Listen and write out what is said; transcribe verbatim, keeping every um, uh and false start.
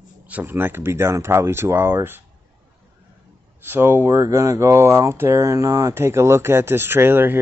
Something that could be done in probably two hours. So we're gonna go out there and uh, take a look at this trailer here.